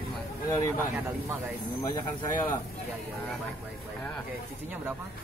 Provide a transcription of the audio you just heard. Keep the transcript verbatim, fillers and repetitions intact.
Ada lima. Anaknya ada lima guys. Banyakan saya lah. Iya iya iya, baik baik baik. Oke, cucunya berapa?